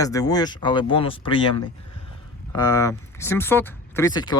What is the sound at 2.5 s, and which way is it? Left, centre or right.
Speech, centre.